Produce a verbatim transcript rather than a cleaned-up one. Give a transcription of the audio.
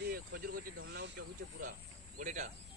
ଖଜୁର ଗଛ ଧମନା ଚଗୁଛେ ପୁରା ବଡ଼େଟା।